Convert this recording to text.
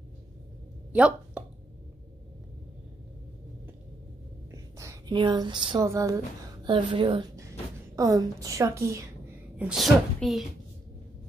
Yep. And you know, saw the other video, Chucky and Slurpee.